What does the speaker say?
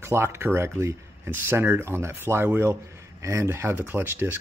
clocked correctly and centered on that flywheel and have the clutch disc.